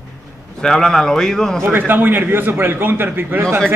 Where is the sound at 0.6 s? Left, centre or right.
Centre.